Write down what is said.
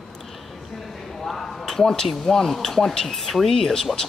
2123 is what's